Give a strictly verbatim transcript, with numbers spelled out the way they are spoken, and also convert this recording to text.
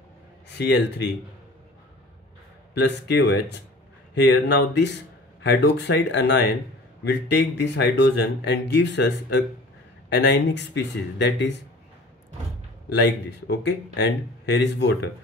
C L three plus K O H. Here now this hydroxide anion will take this hydrogen and gives us a anionic species, that is like this. Okay, and here is water.